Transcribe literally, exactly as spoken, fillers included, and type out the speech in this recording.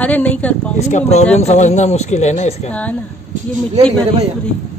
अरे नहीं कर पाऊंगी, मैं मजाक इसका प्रॉब्लम कर रही हूँ। समझना मुश्किल है ना इसका। हाँ ना, ये मिट्टी भरी पूरी।